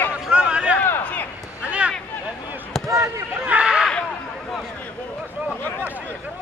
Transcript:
Право, Олег! Олег!